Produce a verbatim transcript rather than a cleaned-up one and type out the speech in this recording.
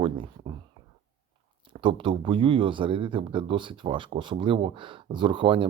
Тобто в бою його зарядити буде досить важко, особливо з урахуванням.